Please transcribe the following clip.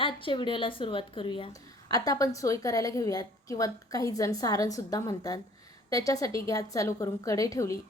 आजच्या व्हिडिओला सुरुवात करूया. आता आपण सोय करायला घेऊयात किंवा काही जण सारणसुद्धा म्हणतात. त्याच्यासाठी गॅस चालू करून कढई ठेवली.